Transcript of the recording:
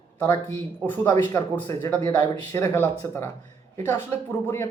তারা কি ওষুধ আবিষ্কার করছে যেটা দিয়ে ডায়াবেটিস সেরে ফেলাচ্ছে তারা, এটা আসলে পুরোপুরি।